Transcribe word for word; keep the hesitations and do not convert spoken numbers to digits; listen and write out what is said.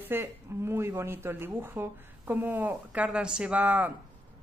Muy bonito el dibujo, cómo Cardan se va.